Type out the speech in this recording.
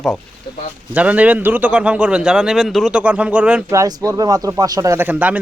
পাও। যারা নেবেন দ্রুত কনফার্ম করবেন, যারা নেবেন দ্রুত কনফার্ম করবেন। প্রাইস পড়বে মাত্র 500 টাকা। দেখেন দামি।